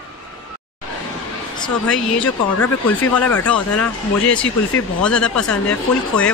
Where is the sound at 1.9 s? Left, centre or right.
Centre.